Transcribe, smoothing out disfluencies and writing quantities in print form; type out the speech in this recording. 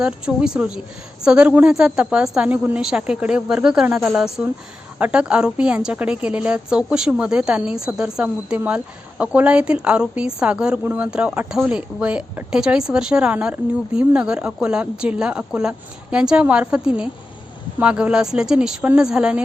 2024 रोजी सदर गुन्ह्याचा तपास स्थानिक गुन्हे शाखेकडे वर्ग करण्यात आला असून अटक आरोपी यांच्याकडे केलेल्या चौकशीमध्ये त्यांनी सदरचा मुद्देमाल अकोला येथील आरोपी सागर गुणवंतराव आठवले, वय 48 वर्ष, राहणार न्यू भीमनगर, अकोला, जिल्हा अकोला यांच्या मार्फतीने मागवला असल्याचे निष्पन्न झाल्याने.